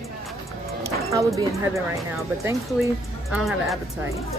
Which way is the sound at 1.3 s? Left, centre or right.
Centre.